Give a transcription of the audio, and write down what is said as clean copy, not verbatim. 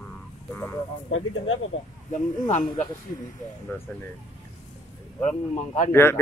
Pagi jam berapa, Pak? Jam 6 udah ke sini. Udah sini. Orang makanya.